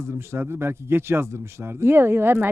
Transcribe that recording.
Yazdırmışlardır. Belki geç yazdırmışlardır. Yok yok, hemen.